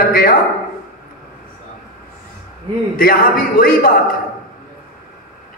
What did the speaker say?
लग गया। तो यहां भी वही बात है।